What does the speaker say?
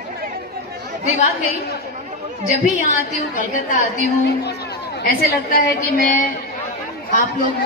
नहीं, वाकई जब भी यहाँ आती हूँ, कलकत्ता आती हूँ, ऐसे लगता है कि मैं आप लोग।